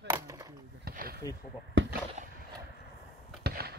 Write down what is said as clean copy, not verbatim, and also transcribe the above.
可以投保。